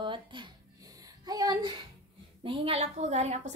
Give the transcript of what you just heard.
Ayun, nahingal ako, galing ako sa